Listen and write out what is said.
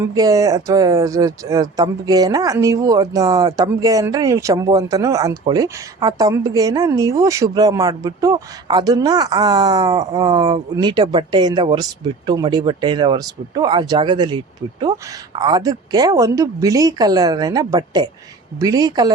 ತಂಬಿಗೆ ಅಥವಾ ತಂಬಿಗೆನ ನೀವು ಅದನ್ನ, ತಂಬಿಗೆ ಅಂದರೆ ನೀವು ಚಂಬು ಅಂತಲೂ ಅಂದ್ಕೊಳ್ಳಿ. ಆ ತಂಬಿಗೆನ ನೀವು ಶುಭ್ರ ಮಾಡಿಬಿಟ್ಟು ಅದನ್ನು ನೀಟಾಗಿ ಬಟ್ಟೆಯಿಂದ ಒರೆಸ್ಬಿಟ್ಟು, ಮಡಿ ಬಟ್ಟೆಯಿಂದ ಒರೆಸ್ಬಿಟ್ಟು ಆ ಜಾಗದಲ್ಲಿ ಇಟ್ಬಿಟ್ಟು ಅದಕ್ಕೆ ಒಂದು ಬಿಳಿ ಕಲರಿನ ಬಟ್ಟೆ, ಬಿಳಿ ಕಲರ್.